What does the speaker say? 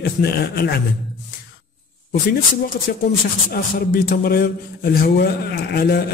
أثناء العمل. وفي نفس الوقت يقوم شخص آخر بتمرير الهواء على.